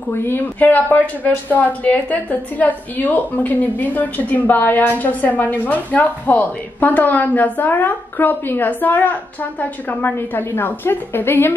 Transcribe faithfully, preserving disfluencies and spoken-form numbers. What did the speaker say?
Im. Hera parë që vesh këto atlete, të cilat ju më keni bindur që t'i mbaja, nëse e mbani mend, nga Holly. Pantallonat nga Zara, kropi nga Zara, çanta që kam marrë në Itali në outlet, edhe jemi.